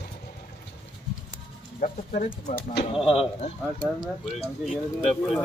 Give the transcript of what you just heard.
गपचूप करायचं मग.